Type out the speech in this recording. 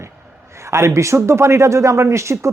আর এই বিশুদ্ধ পানিটা যদি আমরা নিশ্চিত করতে